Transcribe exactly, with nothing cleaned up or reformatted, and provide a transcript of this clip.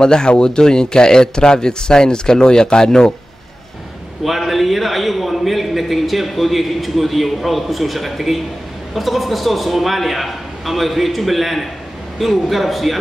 Madaxa wadooyinka ee traffic signska loo yaqaano. Waa dhalinyaro ayagoon meelna tegin, jeebkoodii iyo rinjigoodii iyo waxooda kusoo shaqo tegay. Horta qof kastoo Soomaali ah ama reer Jubbaland inuu garab siiyo.